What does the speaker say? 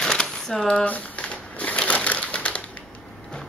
Så.